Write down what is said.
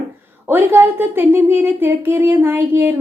ഒരു കാലത്ത് തെന്നിന്ത്യയിലെ തിരക്കേറിയ നായികയായിരുന്നു.